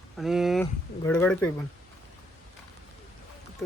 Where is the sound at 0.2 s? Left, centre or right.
Centre.